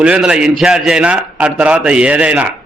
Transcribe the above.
Pulivendula incharge అయినా అటు తర్వాత ఏదైనా.